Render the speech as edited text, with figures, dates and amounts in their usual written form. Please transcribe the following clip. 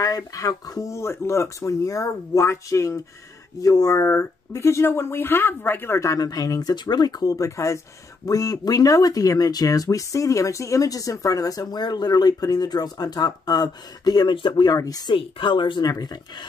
How cool it looks when you're watching your, because you know, when we have regular diamond paintings, it's really cool because we know what the image is. We see the image is in front of us, and we're literally putting the drills on top of the image that we already see, colors and everything.